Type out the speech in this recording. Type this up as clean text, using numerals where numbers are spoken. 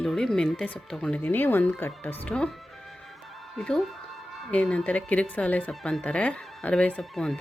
ನೋಡಿ, ಮೆಂತ್ಯ ಸೊಪ್ಪು ತೊಗೊಂಡಿದ್ದೀನಿ ಒಂದು ಕಟ್ಟಷ್ಟು. ಇದು ಏನಂತಾರೆ, ಕಿರಿಕ್ಸಾಲೆ ಸೊಪ್ಪು ಅಂತಾರೆ, ಅರವೆ ಸೊಪ್ಪು ಅಂತ.